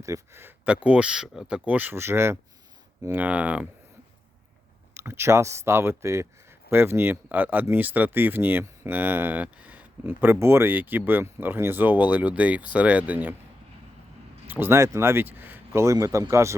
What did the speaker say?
Також вже час ставити певні адміністративні прибори, які би організовували людей всередині. Знаєте, навіть коли ми там кажемо,